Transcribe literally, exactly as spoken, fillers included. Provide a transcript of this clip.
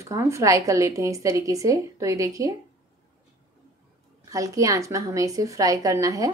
इसको हम फ्राई कर लेते हैं इस तरीके से। तो ये देखिए हल्की आंच में हमें इसे फ्राई करना है।